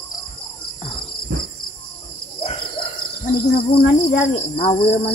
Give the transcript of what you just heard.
Mani ginaguna ni lagi. Mawir man.